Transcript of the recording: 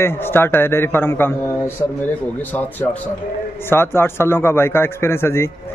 Start है dairy farm का? Sir मेरे को होगी 7 से 8 साल। 7-8 सालों का भाई का एक्सपीरियंस है जी।